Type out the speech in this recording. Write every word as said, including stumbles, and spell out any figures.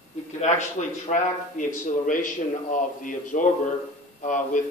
We could actually track the acceleration of the absorber uh, with